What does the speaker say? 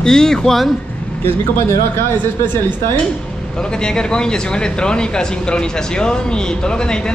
Y Juan, que es mi compañero acá, es especialista en todo lo que tiene que ver con inyección electrónica, sincronización y todo lo que necesiten.